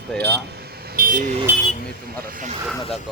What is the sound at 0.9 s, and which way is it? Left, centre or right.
Vehicle, right.